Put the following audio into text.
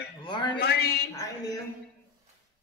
Morning. Morning. Hi, Neil.